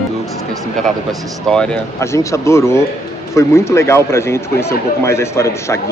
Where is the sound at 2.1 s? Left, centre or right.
Centre.